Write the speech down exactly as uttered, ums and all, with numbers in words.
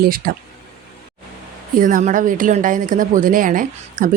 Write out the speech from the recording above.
ഇഷ്ടം. ഇത് നമ്മുടെ വീട്ടിലുണ്ടായി നിൽക്കുന്ന പുതിനയാണ്. അപ്പോൾ.